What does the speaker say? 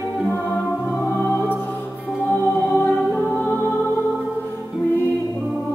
Our hearts for love we.